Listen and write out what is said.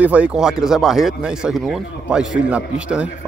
Vivo aí com o vaqueiro Zé Barreto, né? E Sérgio Nunes, pai e filho na pista, né?